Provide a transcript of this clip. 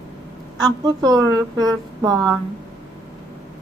Aku sorry respon.